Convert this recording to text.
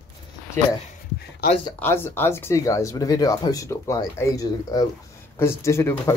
Yeah, as you can see, guys, with the video I posted up like ages ago, because this video was posted.